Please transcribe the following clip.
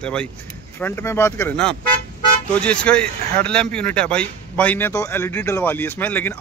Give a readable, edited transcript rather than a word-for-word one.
भाई। फ्रंट में बात करें ना तो जिसका हेडलैम्प यूनिट है भाई, भाई ने तो एलईडी डलवा ली इसमें, लेकिन।